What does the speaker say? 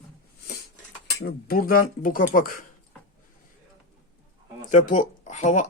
Şimdi buradan bu kapak depo hava.